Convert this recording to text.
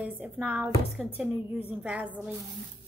If not, I'll just continue using Vaseline.